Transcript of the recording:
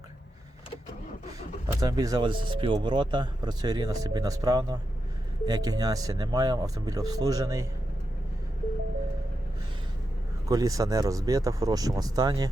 Автомобіль заводиться з півоборота, працює рівно, стабільно, справно. Ніяких нюансів немає, автомобіль обслужений. Коліса не розбита, в хорошому стані.